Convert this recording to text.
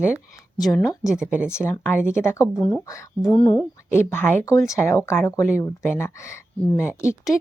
জন্য যেতে পেরেছিলাম। আর এদিকে দেখো বুনু বুনু এই ভাইয়ের কোল ছাড়া ও কারো কোলেই উঠবে না। একটু।